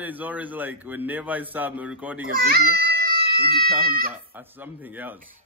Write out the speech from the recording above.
It's always like whenever I start recording a video, he becomes a something else.